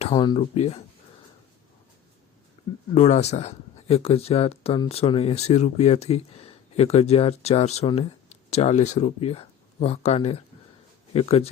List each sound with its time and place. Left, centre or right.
0.0 s speech: centre
2.9 s speech: left